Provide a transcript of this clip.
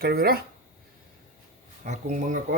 Karwira. Akong mga kuan.